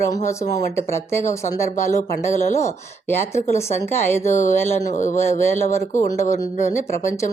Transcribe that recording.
బ్రహ్మోత్సవం వంటి ప్రత్యేక సందర్భాలు, పండుగలలో యాత్రికుల సంఖ్య 5,000 వరకు ఉండవని ప్రపంచం.